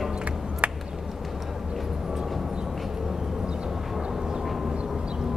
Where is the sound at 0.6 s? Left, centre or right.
Right.